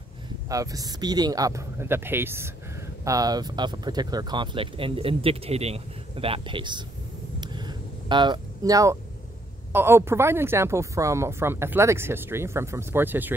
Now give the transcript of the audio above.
of speeding up the pace of a particular conflict and dictating that pace. Now, I'll provide an example from athletics history, from sports history.